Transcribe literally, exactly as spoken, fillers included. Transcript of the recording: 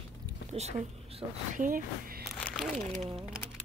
There's some stuff here. Hey, uh.